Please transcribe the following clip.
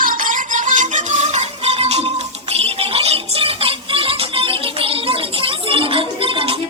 భరతమాతకు వందనము. దీవెనలిచ్చే పెద్దలందరికీ పిల్లలు చేసే వందనము.